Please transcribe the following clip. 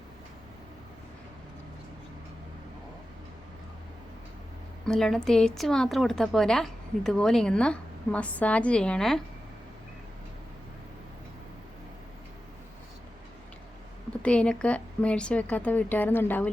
നല്ലോണം തേച്ച് മാത്രം കൊടുത്താൽ പോരാ, ഇതുപോലെ ഇങ്ങനെ മസാജ് ചെയ്യണേ. അപ്പോൾ തേനൊക്കെ മേടിച്ച് വെക്കാത്ത വീട്ടുകാരൊന്നും ഉണ്ടാവില്ല.